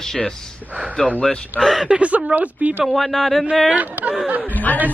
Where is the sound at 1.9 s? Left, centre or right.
Right.